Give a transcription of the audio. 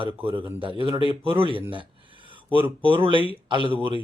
கூறுகின்றார். இதனுடைய பொருள் என்ன? ஒரு பொருளை அல்லது ஒரு